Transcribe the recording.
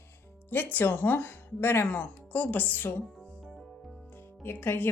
Для цього беремо ковбасу, яка є.